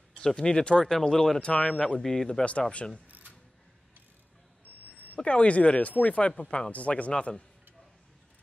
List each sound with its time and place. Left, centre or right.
0.2 s speech: centre
1.4 s speech: left
3.1 s a sound: right
5.1 s speech: left